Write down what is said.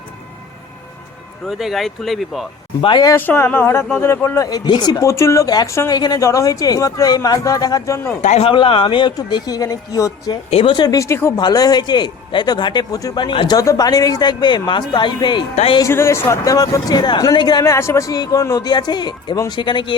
রোদে গাড়ি তুলে বিপদ। বাড়ি আসার সময় আমার হঠাৎ নজরে পড়লো এই দেখছি প্রচুর লোক একসঙ্গে এখানে জড়ো হয়েছে শুধুমাত্র এই মাছ ধরা দেখার জন্য। তাই ভাবলাম আমিও একটু দেখি এখানে কি হচ্ছে। এবছর বৃষ্টি খুব ভালোই হয়েছে, তাই তো ঘাটে প্রচুর পানি, আর যত পানি বেশি থাকবে মাছ তো আসবেই। তাই এই সুযোগে সৎ ব্যবহার করছে এরা। আপনাদের গ্রামের আশেপাশে কোনো নদী আছে এবং সেখানে কি?